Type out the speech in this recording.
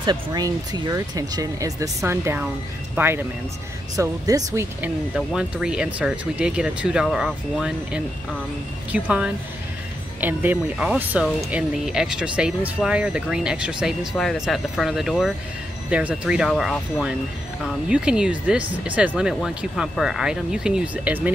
To bring to your attention is the Sundown vitamins. So this week in the 1-3 inserts, we did get a $2 off one in coupon. And then we also, in the extra savings flyer, the green extra savings flyer that's at the front of the door, there's a $3 off one. You can use this, it says limit one coupon per item. You can use as many